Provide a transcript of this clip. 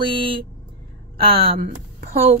Poke.